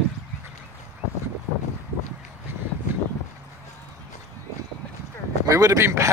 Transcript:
We would have been